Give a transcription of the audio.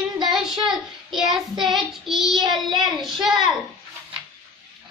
The shell. SHELL, shell.